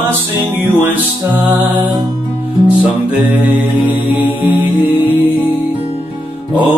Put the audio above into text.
Passing you in style someday.